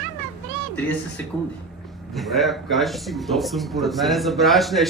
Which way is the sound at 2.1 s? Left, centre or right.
Centre.